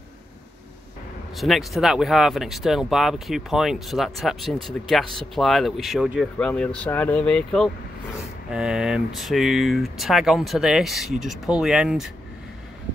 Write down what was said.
So next to that we have an external barbecue point, so that taps into the gas supply that we showed you around the other side of the vehicle. To tag onto this, you just pull the end.